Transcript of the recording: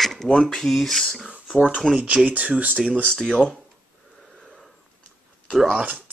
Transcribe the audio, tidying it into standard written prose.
One piece, 420 J2 stainless steel.